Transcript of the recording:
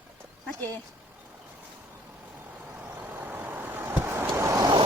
No ces.